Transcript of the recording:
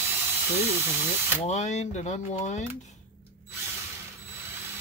See, we can wind and unwind.